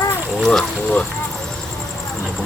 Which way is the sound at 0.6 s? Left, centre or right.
Centre.